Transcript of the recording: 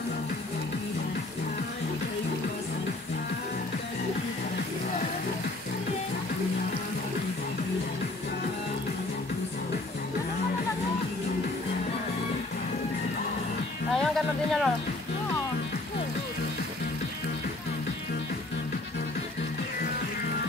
Ayun, ganun din yan, oh. Oo.